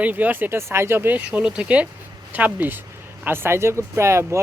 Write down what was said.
Viewers, এটা size হবে 16 থেকে 26, আর সাইজের প্রায়।